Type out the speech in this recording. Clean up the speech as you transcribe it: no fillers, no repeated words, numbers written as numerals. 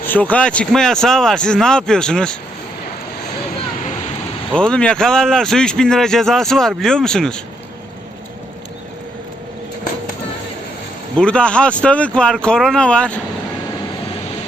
Sokağa çıkma yasağı var. Siz ne yapıyorsunuz? Oğlum yakalarlarsa 3000 lira cezası var, biliyor musunuz? Burada hastalık var, korona var.